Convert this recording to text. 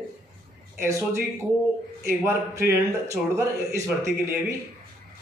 SOG को एक बार free hand छोड़कर इस भर्ती के लिए भी।